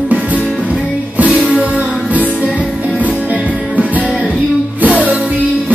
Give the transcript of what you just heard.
Make you understand that you could be.